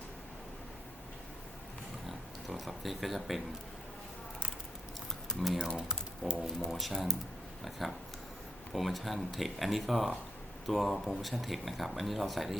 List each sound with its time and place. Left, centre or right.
2.0 s a sound: centre
5.6 s speech: centre
6.2 s speech: centre
6.6 s speech: centre